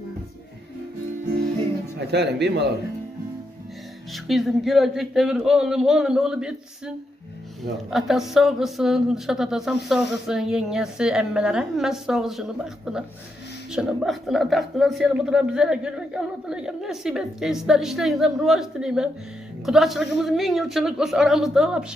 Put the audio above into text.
Aytavering bemalol. Shu qizim kelajakda bir oğlum, oğlum oğlum yetişsin. Atası sağ olsun, Dilshod otasi ham sog' olsin, yengasi, ammalari hammasi sog' olsin, shuni baxtini. Shuni baxtini, taxtini, seni bu bize görmek Allah taolo nasib etgay, sizlar ishlaringiz ham rivoj tilayman. Qudachiligimiz ming yilchilik bo'lsin, oramizda.